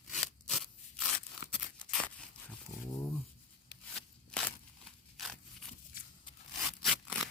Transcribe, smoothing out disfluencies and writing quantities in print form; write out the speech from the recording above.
ครับผม